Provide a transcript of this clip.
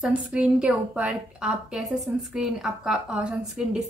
Sunscreen के ऊपर, आप कैसे सनस्क्रीन, आपका सनस्क्रीन।